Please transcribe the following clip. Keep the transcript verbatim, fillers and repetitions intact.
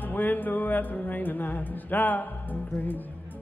Window at the rain and I was driving crazy.